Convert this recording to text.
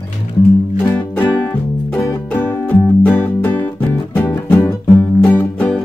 (no speech)